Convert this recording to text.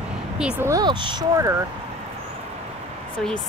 He's a little shorter, so he's